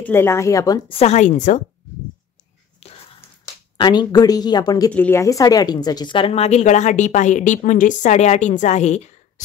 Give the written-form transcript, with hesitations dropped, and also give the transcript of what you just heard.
घेतलेला आहे आपण 6 इंच आणि घडी ही आपण घेतलेली आहे 8.5 इंचाचीच, कारण मागील गळा हा डीप आहे. डीप म्हणजे 8.5 इंच आहे.